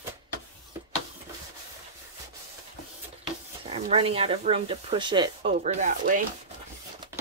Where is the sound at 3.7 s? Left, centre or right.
Right.